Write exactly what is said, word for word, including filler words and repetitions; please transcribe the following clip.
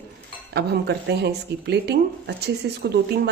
अब हम करते हैं इसकी प्लेटिंग। अच्छे से इसको दो तीन बार।